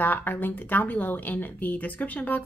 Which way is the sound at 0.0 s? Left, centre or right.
Left.